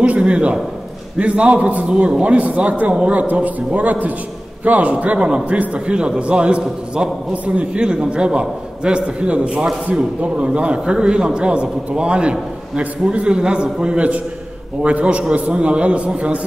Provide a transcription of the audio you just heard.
Dužni mi da, mi znamo proceduru, oni se zahtevom obrate opštini Bogatić, kažu treba nam 300.000 za isplatu zaposlenih ili nam treba 200.000 za akciju dobrovoljnog davanja krvi ili nam treba za putovanje na ekskurziju ili ne znam koji već troškove su oni naveli u svom finansijskom.